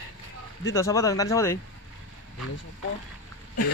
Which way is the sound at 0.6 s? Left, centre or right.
Centre.